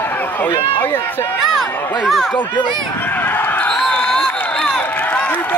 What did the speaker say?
Oh, yeah. Oh, yeah. Wait, let's go, Dylan.